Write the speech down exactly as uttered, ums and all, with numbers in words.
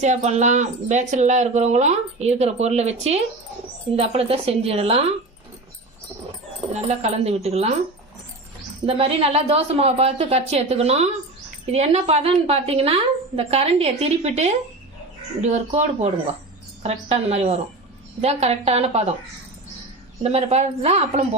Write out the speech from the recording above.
ஈஸியாக பண்ணலாம். பேச்சுலராக இருக்கிறவங்களும் இருக்கிற பொருளை வச்சு இந்த அப்பளத்தை செஞ்சிடலாம். நல்லா கலந்து விட்டுக்கலாம். இந்த மாதிரி நல்லா தோசை மாவை பார்த்து கரைச்சி எடுத்துக்கணும். இது என்ன பதம்னு பார்த்தீங்கன்னா, இந்த கரண்டியை திருப்பிட்டு இப்படி ஒரு கோடு போடுங்க. கரெக்டாக அந்த மாதிரி வரும். இதுதான் கரெக்டான பதம். இந்த மாதிரி பதத்தை தான் அப்பளம்.